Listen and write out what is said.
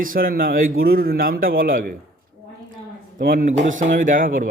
ঈশ্বরের নাম, এই গুরুর নামটা বলো আগে। তোমার গুরুর সঙ্গে আমি দেখা করবো।